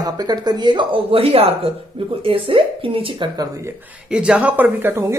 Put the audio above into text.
यहाँ पे कट करिएगा और वही आर्क बिल्कुल ऐसे फिर नीचे कट कर दीजिएगा। ये जहां पर भी कट होंगे।